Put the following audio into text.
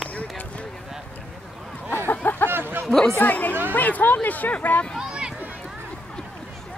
What was that? Wait, he's holding his shirt, ref.